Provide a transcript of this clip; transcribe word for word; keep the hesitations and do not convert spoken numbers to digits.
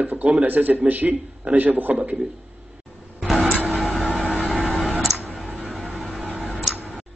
في القوام الأساسي تمشيه، أنا شايفه خطأ كبير.